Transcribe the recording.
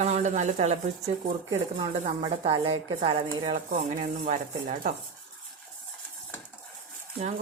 അതുകൊണ്ട് നല്ല തിളപ്പിച്ച് കുറുക്കി എടുക്കുന്നതുകൊണ്ട് നമ്മുടെ തലയ്ക്ക് തലനീരിളക്കോ അങ്ങനെയൊന്നും വരത്തില്ല കേട്ടോ. ഞാൻ.